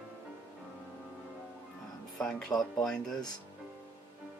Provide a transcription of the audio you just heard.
And fan club binders.